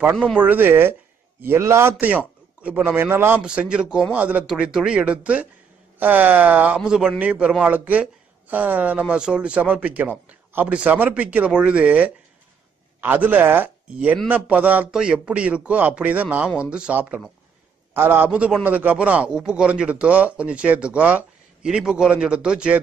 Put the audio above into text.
பண்ணும் பொழுது எல்லாத்தையும் இப்போ நம்ம என்னெல்லாம் செஞ்சுருக்கோமோ அதில் துளி துளி எடுத்து அமுது பண்ணி பெருமாளுக்கு நம்ம சொல்லி சமர்ப்பிக்கணும். அப்படி சமர்ப்பிக்கிற பொழுது அதில் என்ன பதார்த்தம் எப்படி இருக்கோ அப்படி தான் நாம் வந்து சாப்பிடணும். அதில் அமுது பண்ணதுக்கப்புறம் உப்பு குறைஞ்செடுத்தோ கொஞ்சம் சேர்த்துக்கோ, இனிப்பு குறைஞ்செடுத்தோ சேர்த்து.